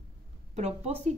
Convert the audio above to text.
Propósito.